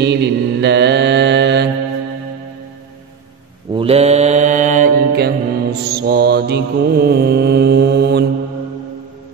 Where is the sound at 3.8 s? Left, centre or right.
Centre.